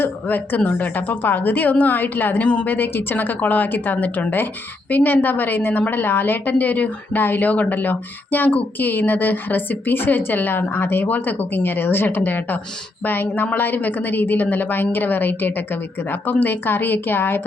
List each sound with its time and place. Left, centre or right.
0.0 s a woman's voice: left